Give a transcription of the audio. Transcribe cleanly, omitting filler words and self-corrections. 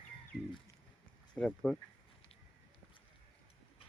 சிறப்பு.